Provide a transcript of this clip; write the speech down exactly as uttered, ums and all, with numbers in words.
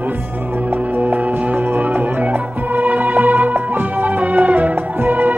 Olsun.